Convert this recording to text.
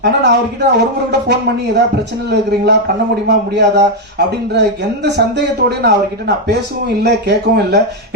ஆனா நான் அவர்கிட்ட ஒரு முறை கூட ஃபோன் பண்ணி ஏதாவது பிரச்சனையில் இருக்கிறீங்களா, பண்ண முடியுமா முடியாதா அப்படின்ற எந்த சந்தேகத்தோடய நான் அவர்கிட்ட நான் பேசவும் இல்லை, கேட்கவும் இல்லை.